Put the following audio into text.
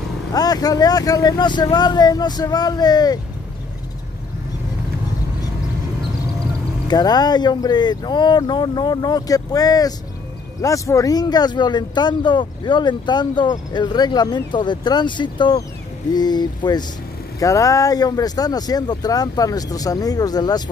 Ájale, ájale, no se vale, no se vale. Caray, hombre, no, no, no, no, ¿qué pues? Las foringas violentando, violentando el reglamento de tránsito y pues, caray, hombre, están haciendo trampa nuestros amigos de las.